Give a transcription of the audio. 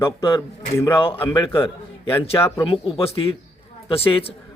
Doctor Bhimrao Ambedkar यांच्या प्रमुख उपस्थित तसेच.